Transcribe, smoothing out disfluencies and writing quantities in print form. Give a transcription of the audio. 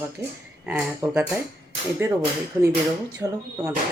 বাবাকে কলকাতায়। বেরোবো, এক্ষুনি বেরোবো, চলো তোমাদের।